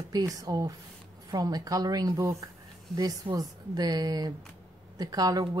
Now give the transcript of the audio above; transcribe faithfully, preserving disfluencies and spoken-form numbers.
Piece of from a coloring book. This was the the color.